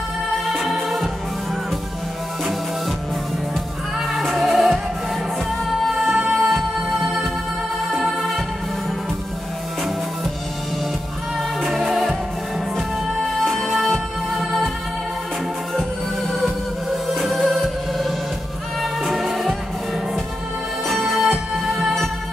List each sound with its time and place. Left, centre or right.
0.5 s music: centre
4.1 s music: centre
6.2 s music: centre
11.6 s music: centre
13.2 s music: centre
16.3 s music: centre
20.9 s music: centre
21.6 s music: centre